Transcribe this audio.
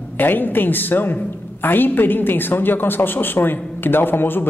É a intenção, a hiperintenção de alcançar o seu sonho, que dá o famoso